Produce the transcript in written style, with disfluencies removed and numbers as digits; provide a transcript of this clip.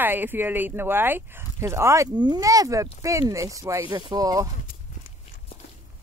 If you're leading the way, because I'd never been this way before.